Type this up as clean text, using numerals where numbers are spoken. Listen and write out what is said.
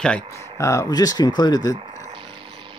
Okay, we've just concluded the